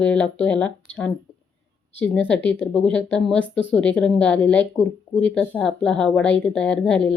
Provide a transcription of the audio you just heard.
वेळ लागतो ह्याला छान शिजण्यासाठी. तर बघू शकता, मस्त सुरेख रंग आलेला आहे, कुरकुरीत असा आपला हा वडा इथे तयार झालेला.